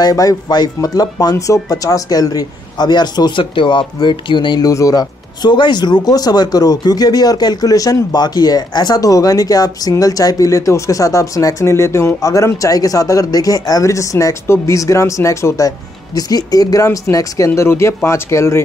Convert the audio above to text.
By 5 मतलब 550 calorie. अब यार सोच सकते हो आप वेट क्यों नहीं लूज हो रहा। सो गाइस रुको, सब्र करो, क्योंकि अभी और कैलकुलेशन बाकी है। ऐसा तो होगा नहीं कि आप सिंगल चाय पी लेते हो उसके साथ आप स्नैक्स नहीं लेते हो। अगर हम चाय के साथ अगर देखें एवरेज स्नैक्स तो 20 ग्राम स्नैक्स होता है, जिसकी 1 ग्राम स्नैक्स के अंदर होती है 5 कैलोरी।